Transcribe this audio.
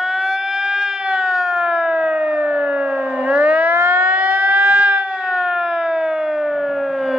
(no speech)